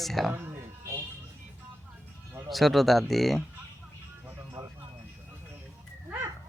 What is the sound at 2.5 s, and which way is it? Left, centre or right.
Speech, centre.